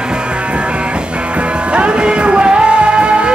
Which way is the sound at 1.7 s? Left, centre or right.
Right.